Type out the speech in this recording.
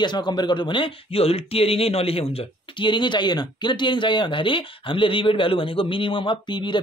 Compare गर्छौँ भने यो हजुरले टियरिङै नलेखे हुन्छ, टियरिङै चाहिएन। किन टियरिङ चाहिएन भन्दाखेरि हामीले रिबेट भ्यालु भनेको minimum of PB र।